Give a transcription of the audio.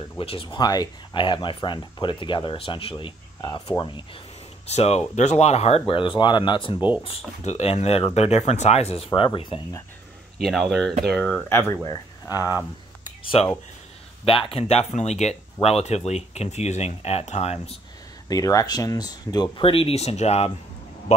Which is why I have my friend put it together essentially for me. So there's a lot of hardware, there's a lot of nuts and bolts, and they're different sizes for everything. You know, they're everywhere. So that can definitely get relatively confusing at times. The directions do a pretty decent job, but